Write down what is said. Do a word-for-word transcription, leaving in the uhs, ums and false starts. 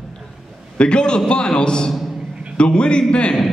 They go to the finals. The winning band.